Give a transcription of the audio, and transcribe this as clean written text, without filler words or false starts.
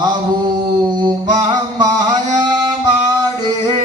આવું માયા માડે.